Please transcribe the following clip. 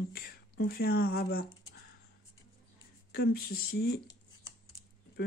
Donc, on fait un rabat comme ceci. On peut